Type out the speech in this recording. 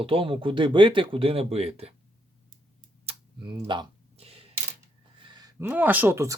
Тому, куди бити, куди не бити. Да. Ну, а що тут?